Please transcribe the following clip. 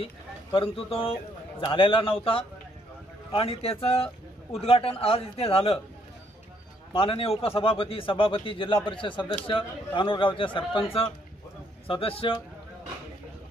परंतु तो झालेला नव्हता आणि त्याचं उद्घाटन आज इथे झालं. माननीय उपसभापती, सभापती, जिल्हा परिषद सदस्य, धानोरगावचे सरपंच, सदस्य.